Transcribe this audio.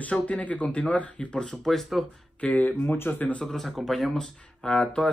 El show tiene que continuar y por supuesto que muchos de nosotros acompañamos a todas.